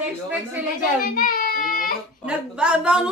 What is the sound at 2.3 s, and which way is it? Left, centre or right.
Speech, centre.